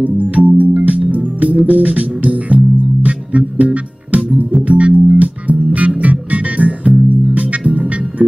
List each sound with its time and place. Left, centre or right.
0.0 s music: right